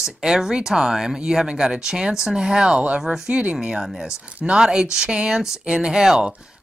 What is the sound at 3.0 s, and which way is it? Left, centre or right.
Speech, centre.